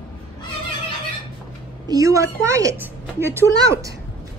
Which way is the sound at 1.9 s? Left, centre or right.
Centre.